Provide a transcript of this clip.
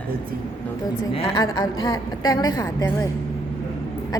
ตัวจริง ตัวจริงอ่ะอ่ะอ่ะถ้าแต่งเลยค่ะแต่งเลย